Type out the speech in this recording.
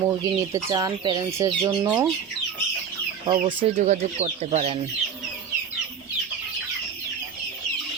মুরগি নিতে চান প্যারেন্টসের জন্য অবশ্যই যোগাযোগ করতে পারেন।